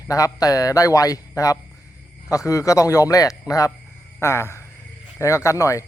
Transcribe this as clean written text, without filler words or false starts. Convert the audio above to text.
นะครับ แต่ได้ไวนะครับ ก็คือก็ต้องยอมแลกนะครับ แพงกว่ากันหน่อย